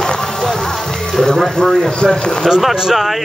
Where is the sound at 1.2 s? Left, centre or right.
Centre.